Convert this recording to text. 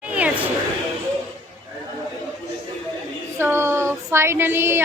আছে। So finally.